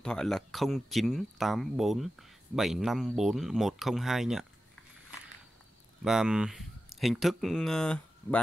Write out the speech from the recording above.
Thoại là 0984 754 102 nhá. Và hình thức bán.